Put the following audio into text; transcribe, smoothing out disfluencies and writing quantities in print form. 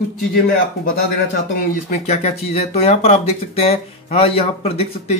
कुछ चीजें मैं आपको बता देना चाहता हूँ इसमें क्या क्या चीज है। तो यहाँ पर आप देख सकते हैं, हाँ यहाँ पर देख सकते हैं।